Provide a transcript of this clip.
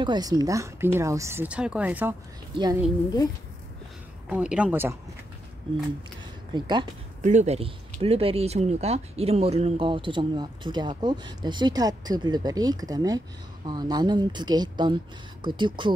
철거했습니다. 비닐하우스 철거해서 이 안에 있는 게 이런 거죠. 그러니까 블루베리 종류가 이름 모르는 거 두 종류 두 개 하고, 스위트하트 블루베리, 그 다음에 나눔 두 개 했던 그 듀크.